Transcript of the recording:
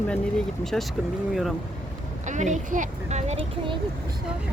Ben nereye gitmiş aşkım bilmiyorum. Amerika'ya gitmişler.